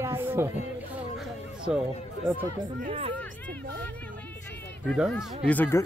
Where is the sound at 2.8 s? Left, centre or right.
Right.